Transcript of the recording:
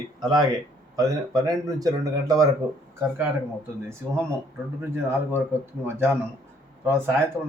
అలాగే 12 నుంచి 2 గంటల వరకు కర్కాటకం అవుతుంది. సింహము 2 నుంచి 4 వరకు అవుతుంది మధ్యాహ్నం. తర్వాత సాయంత్రం.